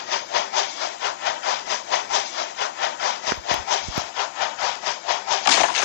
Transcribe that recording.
(no speech)